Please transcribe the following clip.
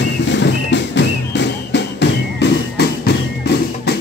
(no speech)